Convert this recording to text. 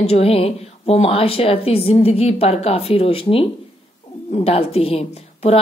जो हैं वो मुआशरती ज़िंदगी पर काफ़ी रोशनी डालती हैं।